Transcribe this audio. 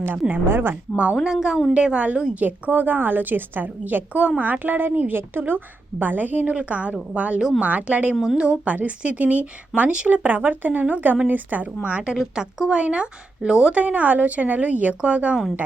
Number 1, మౌనంగా ఉండే వాళ్ళు ఎక్కువగా ఆలోచిస్తారు. ఎక్కువ మాట్లాడని వ్యక్తులు బలహీనులు కారు. వాళ్ళు మాట్లాడే ముందు పరిస్థితిని, మనుషుల ప్రవర్తనను గమనిస్తారు. మాటలు తక్కువైనా లోతైన ఆలోచనలు ఎక్కువగా ఉంటాయి.